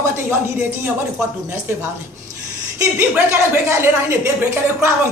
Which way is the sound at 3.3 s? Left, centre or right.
Right.